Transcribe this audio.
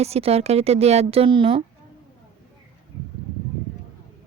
তরকারিতে দেওয়ার জন্য।